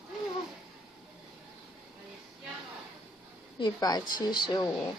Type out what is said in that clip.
175。